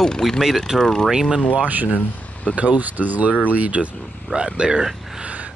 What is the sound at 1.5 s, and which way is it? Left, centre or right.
Speech, right.